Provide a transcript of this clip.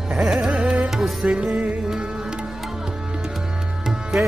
है उसने।